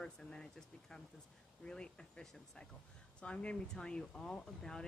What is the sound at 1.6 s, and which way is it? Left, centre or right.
Speech, centre.